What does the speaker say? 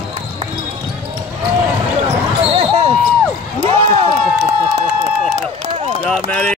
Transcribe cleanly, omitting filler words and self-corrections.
Yes! Yeah! Good job, Maddie.